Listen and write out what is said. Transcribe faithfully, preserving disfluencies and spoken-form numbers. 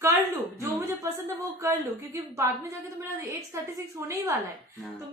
कर लूं, जो मुझे पसंद है वो कर लूं, क्योंकि बाद में जाके तो मेरा as thirty six होने ही वाला है। हाँ। तो।